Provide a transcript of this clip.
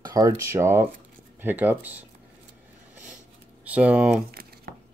Card Shop pickups. So,